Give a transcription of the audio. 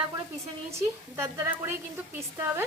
করে পিষে নিয়েছি, দারদারা করেই কিন্তু পিষতে হবে।